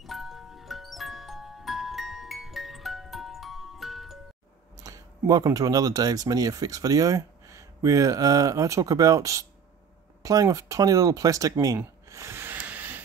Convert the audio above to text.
Welcome to another Dave's Mini FX video, where I talk about playing with tiny little plastic men.